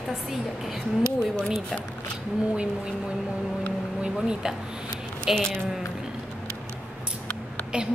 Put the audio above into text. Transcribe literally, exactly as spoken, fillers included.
Esta silla que es muy bonita, es muy, muy, muy, muy, muy, muy, muy bonita. Eh, es